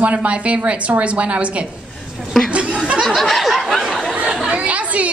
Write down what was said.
One of my favorite stories when I was a kid. Cassie.